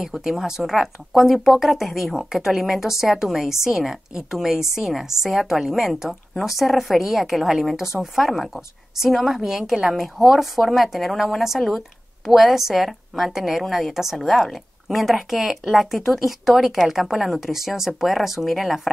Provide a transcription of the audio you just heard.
Discutimos hace un rato. Cuando Hipócrates dijo que tu alimento sea tu medicina y tu medicina sea tu alimento, no se refería a que los alimentos son fármacos, sino más bien que la mejor forma de tener una buena salud puede ser mantener una dieta saludable. Mientras que la actitud histórica del campo de la nutrición se puede resumir en la frase